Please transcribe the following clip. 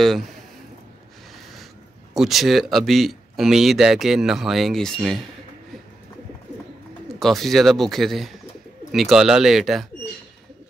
कुछ अभी उम्मीद है कि नहाएंगे इसमें। काफ़ी ज़्यादा भूखे थे, निकाला लेट है।